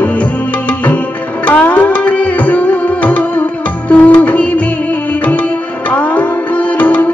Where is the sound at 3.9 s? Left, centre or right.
Left.